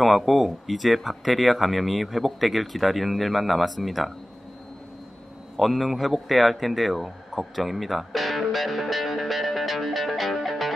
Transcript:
하고 이제 박테리아 감염이 회복되길 기다리는 일만 남았습니다. 얼른 회복돼야 할 텐데요. 걱정입니다.